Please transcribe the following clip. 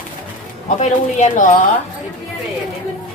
เอาไปโรงเรียนเหรอ พิเศษเนี่ย